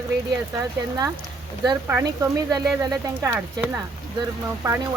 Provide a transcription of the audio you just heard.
Ready आसा. तेन्ना जर पाणी कमी जालें जाल्यार तांकां हाडचें ना. जर पाणी.